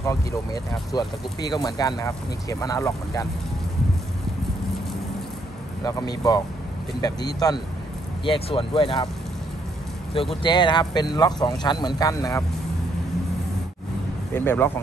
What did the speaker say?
ก็กิโลเมตรนะครับ ส่วนสกูปปี้ก็เหมือนกันนะครับ มีเข็มอนาล็อกเหมือนกัน แล้วก็มีบอกเป็นแบบดิจิตอล แยกส่วนด้วยนะครับ ส่วนกุญแจนะครับ เป็นล็อก2ชั้นเหมือนกันนะครับ เป็นแบบล็อกของ